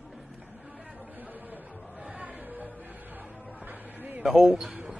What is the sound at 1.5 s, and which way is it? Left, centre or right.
Chatter, right.